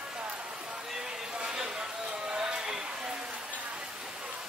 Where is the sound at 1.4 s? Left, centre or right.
Centre.